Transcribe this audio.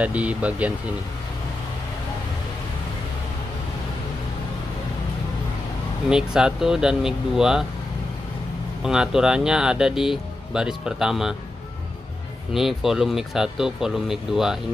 Di bagian sini. Mic 1 dan mic 2 pengaturannya ada di baris pertama. Ini volume mic 1, volume mic 2.